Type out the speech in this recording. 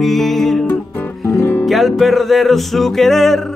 Que al perder su querer.